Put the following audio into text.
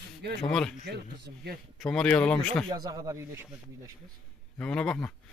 Gel Çomar. Gel kızım gel. Çomarı yaralamışlar. Yaza kadar iyileşmez mi iyileşmez. Ya ona bakma.